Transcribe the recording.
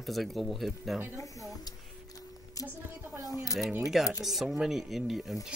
Is a global hit now. I don't know. Basta nakita ko lang. Dang, we got so many indie.